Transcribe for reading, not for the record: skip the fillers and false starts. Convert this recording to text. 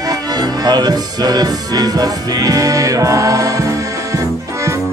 A vesele si zaspívám.